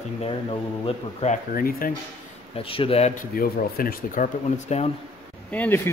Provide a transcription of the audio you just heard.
There, no little lip or crack or anything. That should add to the overall finish of the carpet when it's down. And if you